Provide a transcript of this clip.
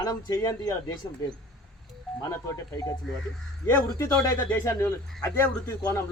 మనం చేయండి ఇలా దేశం లేదు, మనతోటే పైకి వచ్చింది. కాబట్టి ఏ వృత్తితోటైతే దేశాన్ని అదే వృత్తి కోణంలో.